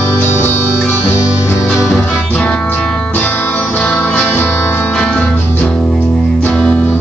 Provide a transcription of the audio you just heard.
(no speech)